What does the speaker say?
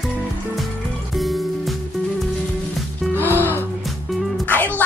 I